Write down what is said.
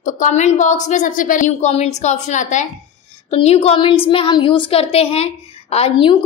तो comment box में सबसे पहले न्यू कमेंट्स का ऑप्शन आता है। तो न्यू कमेंट्स में हम यूज़ करते हैं न्यू।